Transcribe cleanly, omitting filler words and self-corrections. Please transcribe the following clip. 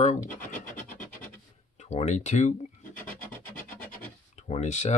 22, 27.